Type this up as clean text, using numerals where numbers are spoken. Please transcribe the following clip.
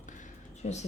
Şöyle.